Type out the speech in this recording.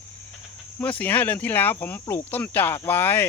เมื่อ4-5 เดือนที่แล้วผมปลูกต้นจากไว้